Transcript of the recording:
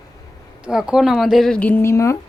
তো এখন আমাদের গিন্নিমা।